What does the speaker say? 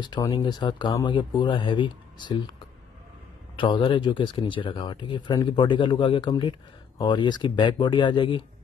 Stoning के साथ काम आ गया, पूरा heavy silk trouser है जो कि इसके नीचे रखा हुआ है, ठीक है। फ्रंट की बॉडी का लुक आ गया कंप्लीट, और ये इसकी बैक बॉडी आ जाएगी।